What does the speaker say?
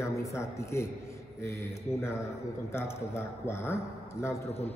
Infatti che un contatto va qua, l'altro contatto.